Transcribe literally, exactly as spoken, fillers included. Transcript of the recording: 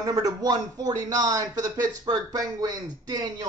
Number to one forty-nine for the Pittsburgh Penguins, Daniel.